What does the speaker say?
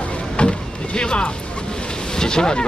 1000啊！ 1000啊！